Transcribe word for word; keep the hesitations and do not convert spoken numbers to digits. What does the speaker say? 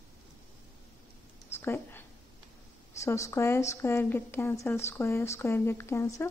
Square. So square square get cancelled, square square get cancelled.